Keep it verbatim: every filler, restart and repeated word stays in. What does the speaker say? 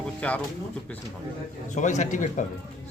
করছি আরও প্রচুর পেশেন্ট হবে। সবাই সার্টিফিকেট পাবে।